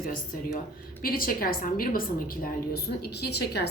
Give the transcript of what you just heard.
Gösteriyor. Biri çekersen bir basamak ilerliyorsun. İkiyi çekersen